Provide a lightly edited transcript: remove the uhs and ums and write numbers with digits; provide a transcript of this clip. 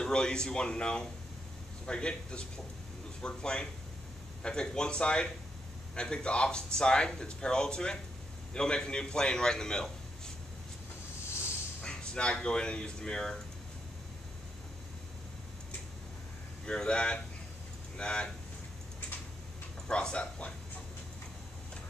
A real easy one to know. So if I get this work plane, I pick one side, and I pick the opposite side that's parallel to it, it'll make a new plane right in the middle. So now I can go in and use the mirror, mirror that, and that, across that plane.